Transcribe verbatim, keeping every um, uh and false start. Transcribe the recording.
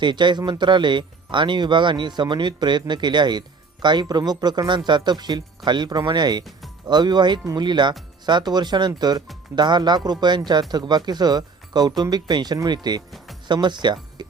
सेहेचाळीस मंत्रालये आणि विभागांनी समन्वित प्रयत्न केले आहेत. काही प्रमुख प्रकरणांचा तपशील खालीलप्रमाणे आहे. अविवाहित मुलीला सात वर्षानंतर दहा लाख रुपयांच्या थकबाकीसह कौटुंबिक पेन्शन मिळते. समस्या.